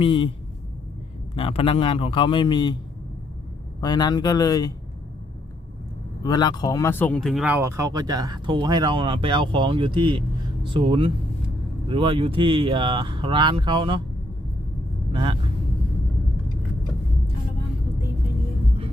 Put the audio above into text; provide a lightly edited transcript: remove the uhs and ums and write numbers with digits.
มี นะพนักงานของเขาไม่มี เพราะฉะนั้นก็เลย เวลาของมาส่งถึงเราอ่ะเขาก็จะโทรให้เราน่ะไปเอาของอยู่ที่ศูนย์ หรือว่าอยู่ที่ร้านเขาเนาะ นะฮะ เอาระวังเขาตีไฟเลี้ยว